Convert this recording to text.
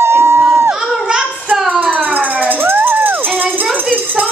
It's called I'm a Rock Star! And I wrote this song.